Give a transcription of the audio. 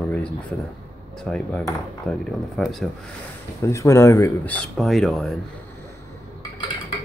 Reason for the tape over, don't get it on the photocell. I just went over it with a spade iron.